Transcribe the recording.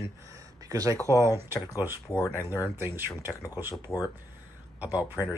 Because I call technical support and I learn things from technical support about printers.